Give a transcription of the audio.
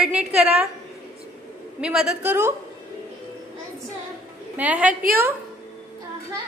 NEET करा. मी मदत करू? May I help you?